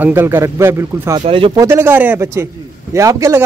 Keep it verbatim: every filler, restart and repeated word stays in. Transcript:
Uncle का रकबा है बिल्कुल साथ वाले, जो पौधे लगा रहे हैं बच्चे, ये आपके लगा।